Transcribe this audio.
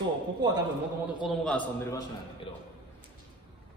そう、ここは多分もともと子供が遊んでる場所なんだけど。